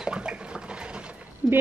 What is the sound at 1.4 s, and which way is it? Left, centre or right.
Speech, right.